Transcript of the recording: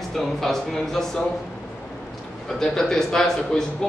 Estão em fase de finalização, até para testar essa coisa de como